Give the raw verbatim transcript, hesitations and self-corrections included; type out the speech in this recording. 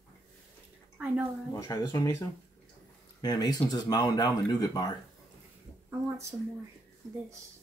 I know, right? Want to try this one, Mason? Man, Mason's just mowing down the nougat bar. I want some more of this.